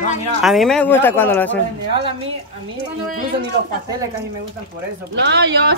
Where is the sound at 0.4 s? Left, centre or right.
Centre.